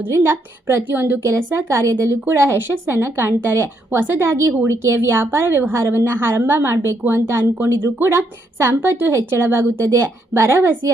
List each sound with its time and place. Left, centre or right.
0.1 s speech: right
0.9 s a woman's voice: right
1.2 s a woman's voice: right
8.8 s a woman's voice: right
9.8 s speech: right